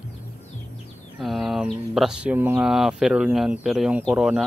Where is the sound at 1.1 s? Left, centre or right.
Centre.